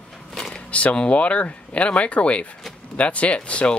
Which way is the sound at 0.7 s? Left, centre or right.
Left.